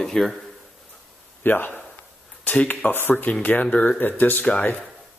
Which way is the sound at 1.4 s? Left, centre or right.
Left.